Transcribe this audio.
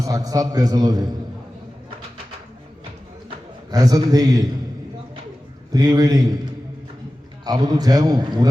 સાક્ષાત બેસેલો છે. ફેશન થઈ ગઈ, પ્રી વેડિંગ, આ બધું છે. હું.